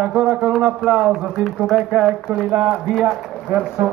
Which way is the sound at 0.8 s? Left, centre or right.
Centre.